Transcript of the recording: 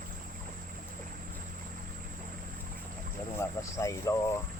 เดี๋ยวลุงหลาก็ใส่รอ